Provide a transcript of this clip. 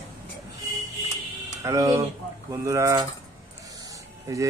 Hello বন্ধুরা, এই যে।